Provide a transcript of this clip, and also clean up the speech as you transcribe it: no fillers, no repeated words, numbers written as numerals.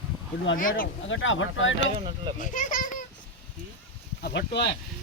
બધું આ ડેરો, આ ગટા ભટ્ટો આય તો. આ ભટ્ટો આય.